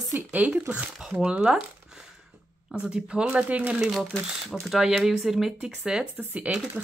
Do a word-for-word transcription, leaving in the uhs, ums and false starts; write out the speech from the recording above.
Das sind eigentlich Pollen. Also die Pollendingerli, die ihr, die ihr da jeweils in der Mitte seht, das sind eigentlich